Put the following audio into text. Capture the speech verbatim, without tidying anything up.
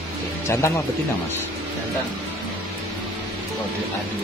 Jantan apa betina, Mas? Jantan. Kode A dua.